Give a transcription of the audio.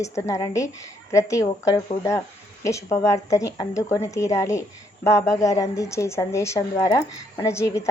ఇస్తున్నారండి. ప్రతి ఒక్కరు కూడా ఈ శుభవార్తని అందుకొని తీరాలి. బాబాగారు అందించే ఈ సందేశం ద్వారా మన జీవిత.